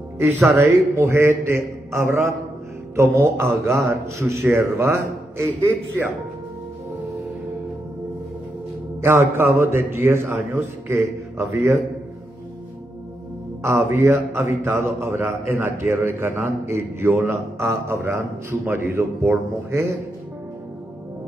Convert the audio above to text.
Y Sarai, mujer de Abraham, tomó a Agar, su sierva egipcia. Y al cabo de 10 años que había habitado Abraham en la tierra de Canaán, y dióla a Abraham su marido por mujer.